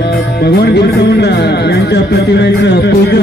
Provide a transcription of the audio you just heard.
भगवान बिरसा मुंडा यांच्या प्रतिमेचं पूजन.